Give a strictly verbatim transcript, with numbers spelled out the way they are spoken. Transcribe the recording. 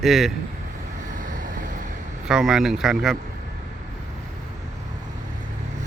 A เข้ามาหนึ่งคันครับ